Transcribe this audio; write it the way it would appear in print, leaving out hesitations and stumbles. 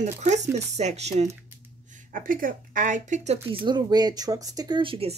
In the Christmas section, I picked up these little red truck stickers. You get